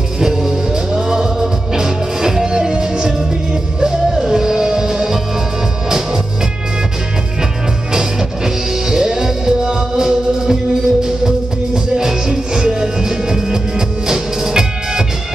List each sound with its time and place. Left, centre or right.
0.2 s music: centre
7.9 s music: centre